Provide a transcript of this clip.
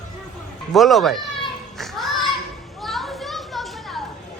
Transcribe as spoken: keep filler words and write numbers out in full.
બોલો ભાઈ.